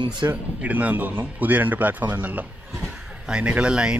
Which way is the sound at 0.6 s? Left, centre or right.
Right.